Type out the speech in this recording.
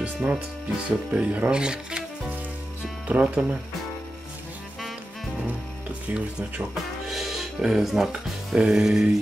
16, 55 грами з утратами. О, такий ось значок. Знак.